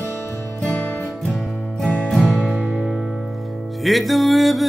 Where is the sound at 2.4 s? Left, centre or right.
Right.